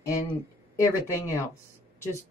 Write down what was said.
and everything else. Just